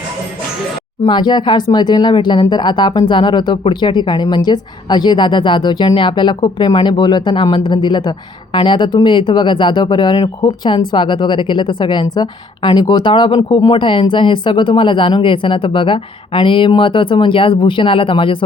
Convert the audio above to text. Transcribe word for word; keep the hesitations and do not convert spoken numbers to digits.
माझ्या खास मैत्रिणीला भेटल्यानंतर आता आपण जाणार होतो पुढच्या ठिकाणी, म्हणजेच अजय दादा जाधव, ज्यांनी आपल्याला खूप प्रेमाने बोलवतं आणि आमंत्रण दिलं होतं. आणि आता तुम्ही इथं बघा, जाधव परिवाराने खूप छान स्वागत वगैरे केलं होतं सगळ्यांचं आणि गोतावळा पण खूप मोठा आहे यांचा. हे सगळं तुम्हाला जाणून घ्यायचं ना तर बघा. आणि महत्त्वाचं म्हणजे आज भूषण आला होता माझ्यासोबत.